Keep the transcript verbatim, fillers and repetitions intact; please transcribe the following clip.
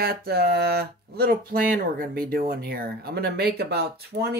Got a little plan we're gonna be doing here. I'm gonna make about twenty.